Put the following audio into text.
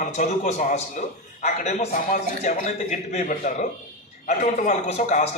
చదువు కోసం హాస్టల్, అక్కడేమో సమాజం నుంచి ఎవరినైతే గట్టి పెడతారో అటువంటి వాళ్ళ కోసం ఒక హాస్టల్.